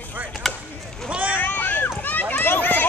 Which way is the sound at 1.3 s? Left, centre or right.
Left.